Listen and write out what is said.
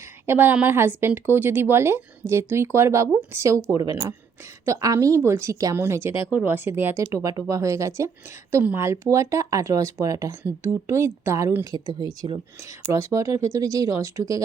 এবার আমার হাজব্যান্ডকেও যদি বলে যে তুই কর বাবু, সেও করবে না। তো আমিই বলছি কেমন হয়েছে। দেখো রসে দেয়াতে টোপা টোপা হয়ে গেছে। তো মালপোয়াটা আর রসবড়াটা দুটোই দারুণ খেতে হয়েছিল। রসবড়াটার ভেতরে যেই রস ঢুকে।